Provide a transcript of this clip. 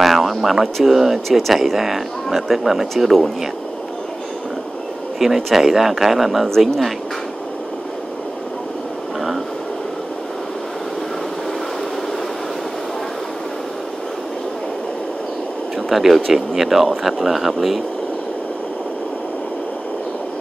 Vào mà nó chưa chảy ra là tức là nó chưa đủ nhiệt. Khi nó chảy ra cái là nó dính ngay. Đó. Chúng ta điều chỉnh nhiệt độ thật là hợp lý.